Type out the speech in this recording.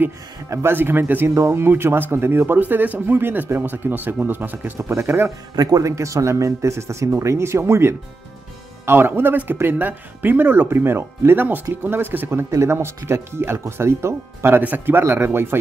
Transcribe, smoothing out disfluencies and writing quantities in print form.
básicamente haciendo mucho más contenido para ustedes. Muy bien, esperemos aquí unos segundos más a que esto pueda cargar. Recuerden que solamente se está haciendo un reinicio. Muy bien. Ahora, una vez que prenda, primero lo primero, le damos clic, una vez que se conecte le damos clic aquí al costadito para desactivar la red Wi-Fi.